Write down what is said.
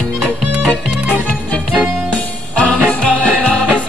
עם ישראל, עם.